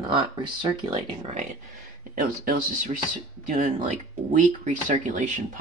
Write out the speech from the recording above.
Not recirculating right. It was just doing like weak recirculation.